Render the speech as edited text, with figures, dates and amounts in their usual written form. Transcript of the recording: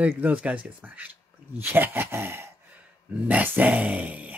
Those guys get smashed. Yeah! Messi!